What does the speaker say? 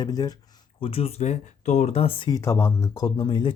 Ucuz ve doğrudan C tabanlı kodlama ile.